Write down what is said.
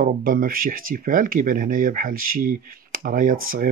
ربما في شي احتفال. كيبان هنايا بحال شي رايات صغيرة.